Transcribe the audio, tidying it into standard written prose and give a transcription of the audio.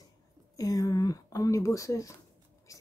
Omnibuses.